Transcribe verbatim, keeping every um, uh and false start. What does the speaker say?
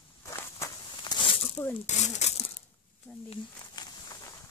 เปื้อนจ้ะ เปื้อนดิน